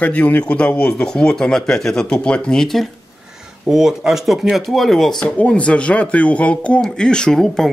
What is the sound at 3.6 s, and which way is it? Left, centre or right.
Speech, centre.